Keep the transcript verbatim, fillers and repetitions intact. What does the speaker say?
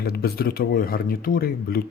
Бездротової гарнітури Bluetooth.